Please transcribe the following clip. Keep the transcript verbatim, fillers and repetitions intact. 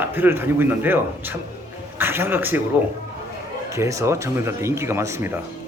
카페를 다니고 있는데요. 참 각양각색으로 이렇게 해서 젊은이들한테 인기가 많습니다.